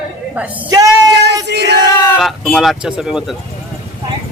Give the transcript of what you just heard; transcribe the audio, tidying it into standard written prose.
बस. तुम्हाला आजच्या सभेबद्दल.